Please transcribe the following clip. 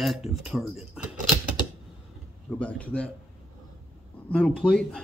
Active target. Go back to that metal plate.